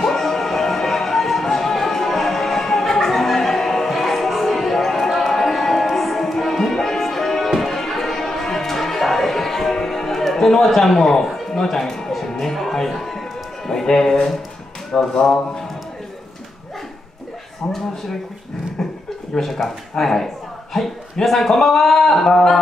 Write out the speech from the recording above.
で、ノアちゃんも、ノアちゃん一緒にね。はい。おいで、どうぞ。そんな後ろ行く？行きましょうか。はいはい。はい、皆さんこんばんは。こんばんは。